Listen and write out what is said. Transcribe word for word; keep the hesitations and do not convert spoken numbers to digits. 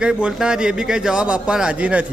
કંઈ બોલતા નથી, એ બી કંઈ જવાબ આપવા રાજી નથી.